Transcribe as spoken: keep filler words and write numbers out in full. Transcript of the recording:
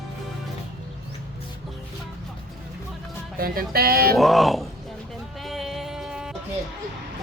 เต้นเต้นเต้น เต็มเต็มเต็ม โอเค.